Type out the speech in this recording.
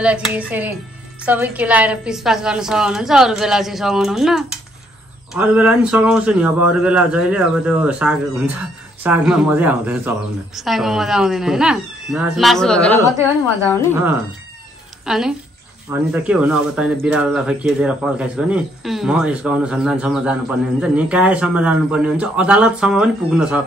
बेला चाहिँ यसरी सबै केलाएर पिसपास गर्न सघाउनुहुन्छ, अरू बेला चाहिँ सघाउनुहुन्न? अरू बेला पनि सघाउँछु नि। अब अरू बेला जहिले अब त्यो साग हुन्छ, सागमा मजै आउँदैन चलाउन। सागमा मजा आउँदैन होइन, मासु भएको बेला मात्रै हो नि मजा आउने। अनि त के हुनु अब तैँले बिरालोलाई खै के दिएर पल्काइस् नि, म यसको अनुसन्धानसम्म जानुपर्ने हुन्छ, निकायसम्म जानुपर्ने हुन्छ, अदालतसम्म पनि पुग्न सक्।